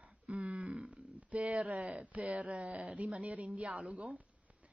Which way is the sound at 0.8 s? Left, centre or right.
Right.